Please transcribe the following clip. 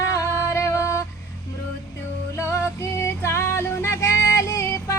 व मृत्यू लोकी चालून गेली.